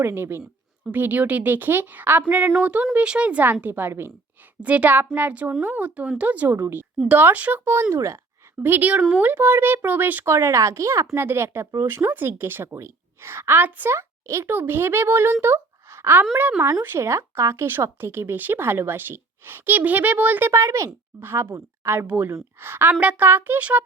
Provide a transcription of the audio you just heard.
নেবেন। ভিডিওটি দেখে আপনারা নতুন বিষয় জানতে পারবেন, যেটা আপনার জন্য অত্যন্ত জরুরি। দর্শক বন্ধুরা, ভিডিওর মূল পর্বে প্রবেশ করার আগে আপনাদের একটা প্রশ্ন জিজ্ঞাসা করি। আচ্ছা, একটু ভেবে বলুন তো, আমরা মানুষেরা কাকে সবথেকে বেশি ভালোবাসি? কি ভেবে বলতে পারবেন? ভাবুন আর বলুন, আমরা কাকে সব